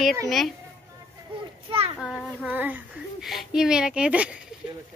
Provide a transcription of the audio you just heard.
खेत में। हाँ, ये मेरा खेत है।